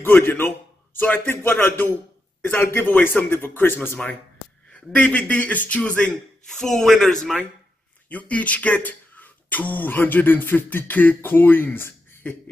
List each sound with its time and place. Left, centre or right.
0.0 s speech: left
6.4 s a man's voice: centre
8.1 s speech: left